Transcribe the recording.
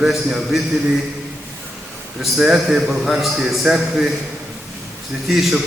Небесній обителі, предстоятель Болгарської церкви, святійшого.